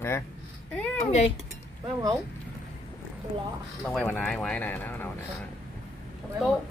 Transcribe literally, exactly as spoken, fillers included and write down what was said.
Nè. Ông gì? Mấy ông ngủ. Nó quay mà này ngoài nè, nó nội nè. Tú.